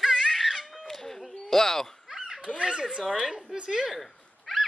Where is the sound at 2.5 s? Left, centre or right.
Right.